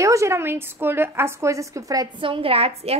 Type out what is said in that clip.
Eu geralmente escolho as coisas que o frete são grátis e